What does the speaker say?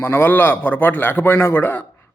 మన వల్ల పొరపాటు లేకపోయినా కూడా.